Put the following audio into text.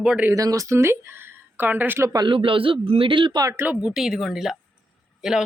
Border ఈ విధంగా వస్తుంది. కాంట్రాస్ట్లో పళ్ళు, బ్లౌజు, మిడిల్ పార్ట్లో బుటీ ఇదిగోండి ఇలా ఇలా.